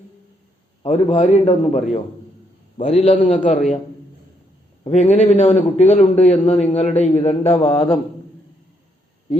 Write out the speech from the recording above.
അവർ ഭാര്യ ഉണ്ടെന്ന് പറയോ? ഭാര്യയില്ലാന്ന് നിങ്ങൾക്കറിയാം. അപ്പം എങ്ങനെ പിന്നെ അവന് കുട്ടികളുണ്ട് എന്ന നിങ്ങളുടെ ഈ വിദണ്ഡവാദം, ഈ